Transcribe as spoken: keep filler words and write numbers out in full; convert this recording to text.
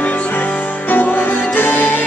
What a day.